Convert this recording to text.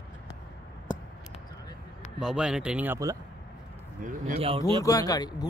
બાબા એને ટ્રેનિંગ આપોલા. ભૂલ કોઈ કાઢી.